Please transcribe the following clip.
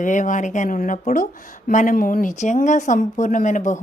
వారిగా ఉన్నప్పుడు మనము నిజంగా సంపూర్ణమైన.